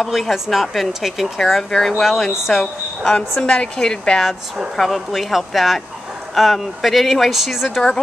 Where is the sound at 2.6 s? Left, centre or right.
Centre.